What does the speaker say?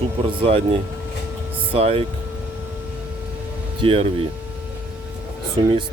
Супер задній SAIC TRV. Сумісний.